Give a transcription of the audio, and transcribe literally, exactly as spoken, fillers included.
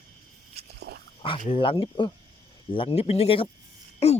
อ่ะหลังนี้เออ หลังนี้เป็นยังไงครับ